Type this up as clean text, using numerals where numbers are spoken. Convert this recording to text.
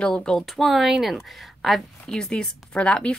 Of gold twine, and I've used these for that before.